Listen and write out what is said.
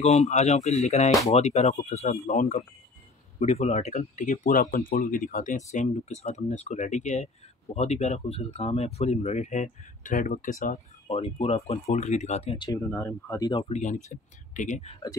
आज आपके लिए लेकर आए एक बहुत ही प्यारा खूबसूरत सा लॉन का ब्यूटीफुल आर्टिकल, ठीक है। पूरा आपको अनफोल्ड करके दिखाते हैं, सेम लुक के साथ हमने इसको रेडी किया है। बहुत ही प्यारा खूबसूरत काम है, फुल एम्ब्रॉयडर्ड है थ्रेड वर्क के साथ, और ये पूरा आपको अनफोल्ड करके दिखाते हैं अच्छे वीडियो बना रहे हैं हादीदा आउटफिट की जानिब से, ठीक है। अच्छे।